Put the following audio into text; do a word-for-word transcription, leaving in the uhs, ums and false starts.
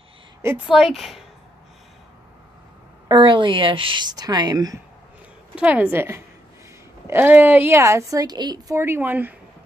It's like early-ish time. What time is it? Uh, yeah, it's like eight forty-one.